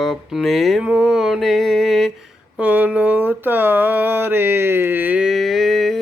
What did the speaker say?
স্বপ্নে মনে হলো তারে।